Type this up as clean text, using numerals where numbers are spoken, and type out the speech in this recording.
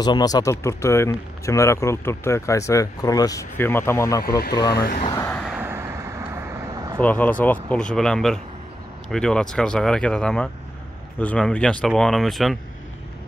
So'mdan sotilib turibdi, kimlarga qurilib turibdi, qaysi qurilish firma tomonidan qurilib turgani. Xudo xohlasa, vaqt bo'lishi bilan bir videolar chiqarishga harakat etaman. O'zim ham Urganchda bo'lganim uchun.